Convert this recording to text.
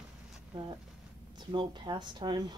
But it's an old pastime.